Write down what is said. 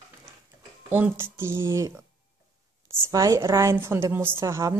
Und die zwei Reihen von dem Muster haben